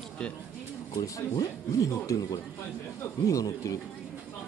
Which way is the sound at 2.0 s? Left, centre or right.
Left.